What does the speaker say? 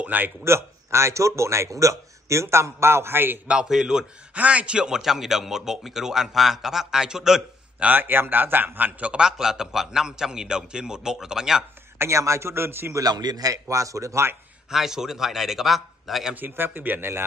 Này cũng được, ai chốt bộ này cũng được. Tiếng tăm bao hay bao phê luôn. 2.100.000 đồng một bộ micro Alpha, các bác ai chốt đơn. Đấy, em đã giảm hẳn cho các bác là tầm khoảng 500.000 đồng trên một bộ rồi các bác nhá. Anh em ai chốt đơn xin vui lòng liên hệ qua số điện thoại, hai số điện thoại này đấy các bác. Đấy, em xin phép cái biển này là.